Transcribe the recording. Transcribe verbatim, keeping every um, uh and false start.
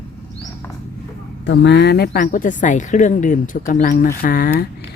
ต่อมาแม่ปางก็จะใส่เครื่องดื่มชูกำลังนะคะ